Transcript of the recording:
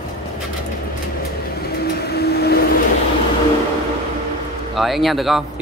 Rồi anh em được không?